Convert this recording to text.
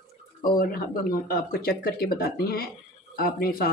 और अब हम आपको चेक करके बताते हैं। आपने।